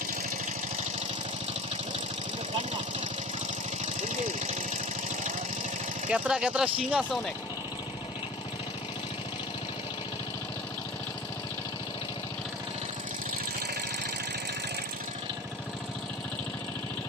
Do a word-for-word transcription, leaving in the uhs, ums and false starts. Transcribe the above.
কেতরা কেতরা শিং আছে অনেক।